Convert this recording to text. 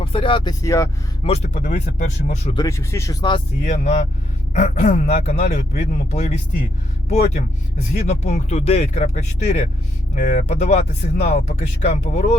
Повторятись, я можете подивитися перший маршрут. До речі, всі 16 є на каналі у відповідному плейлісті. Потім, згідно пункту 9.4, подавати сигнал показчикам повороту.